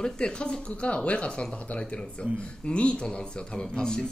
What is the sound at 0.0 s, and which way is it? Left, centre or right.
Speech, centre.